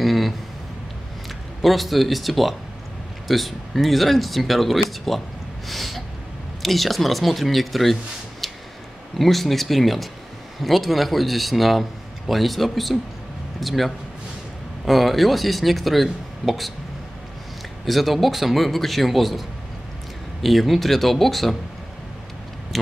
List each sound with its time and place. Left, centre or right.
0.0 s a sound: centre
1.6 s a man's voice: centre
5.7 s gasp: centre
6.6 s a man's voice: centre
17.8 s a man's voice: centre
20.4 s a man's voice: centre